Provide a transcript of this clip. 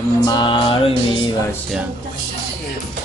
马伦尼拉香。